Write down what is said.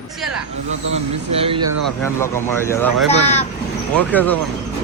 જો તમે નીચે આવી ગયા, તમારા ફેન લોકો મળી ગયા. ભાઈ બંધ ઓળખે છો મને?